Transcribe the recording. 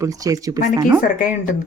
పులుసు చేసి చూపిస్తాను. మనకి సొరకాయ ఉంటుంది.